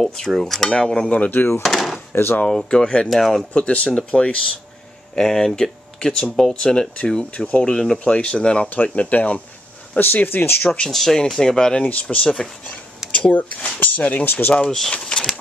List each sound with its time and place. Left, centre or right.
0.0 s speech: centre
1.6 s speech: centre
3.5 s speech: left
5.1 s speech: centre
7.3 s speech: left
9.9 s speech: left
10.9 s speech: centre
11.8 s speech: left
12.3 s speech: centre
13.1 s speech: left
14.7 s speech: centre